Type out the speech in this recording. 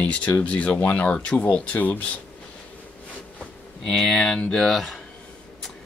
These tubes, these are 1 or 2 volt tubes. And